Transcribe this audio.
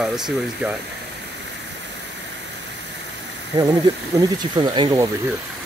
All right, let's see what he's got. Here, let me get you from the angle over here.